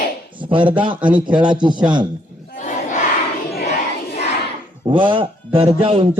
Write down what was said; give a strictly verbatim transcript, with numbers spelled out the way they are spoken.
स्पर्धा आणि खेळाची शान व दर्जा उंच.